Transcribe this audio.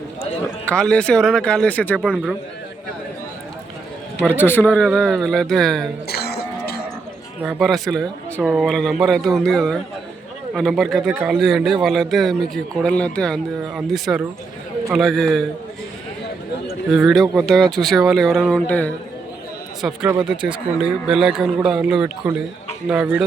Call చేస్తే, ఎవరైనా call చేస్తే చెప్పండి బ్రో. మరి చూస్తున్నారు కదా, వీళ్ళైతే వ్యాపారస్తులే. సో వాళ్ళ నెంబర్ అయితే ఉంది కదా, ఆ నెంబర్కి అయితే కాల్ చేయండి. వాళ్ళైతే మీకు ఈ కోడల్ని అయితే అందిస్తారు. అలాగే ఈ వీడియో కొత్తగా చూసే వాళ్ళు ఎవరైనా ఉంటే సబ్స్క్రైబ్ అయితే చేసుకోండి, బెల్ ఐకాన్ కూడా ఆన్లో పెట్టుకోండి. నా వీడియో.